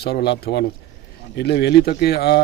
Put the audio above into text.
સારો લાભ થવાનો છે. એટલે વહેલી તકે આ.